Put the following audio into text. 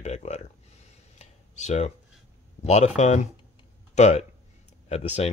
Begleiter. So, a lot of fun, but at the same